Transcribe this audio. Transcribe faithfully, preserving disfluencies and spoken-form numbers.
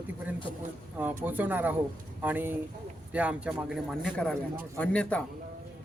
पर्यंत पो पोहोचवणार आहोत आणि त्या आमच्या मागण्या मान्य कराव्या, अन्यथा.